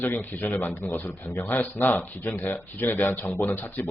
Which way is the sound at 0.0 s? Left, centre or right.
Left.